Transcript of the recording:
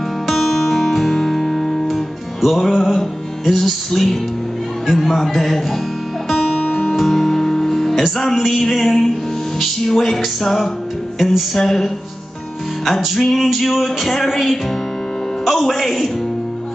Laura is asleep in my bed. As I'm leaving, she wakes up and says, I dreamed you were carried away.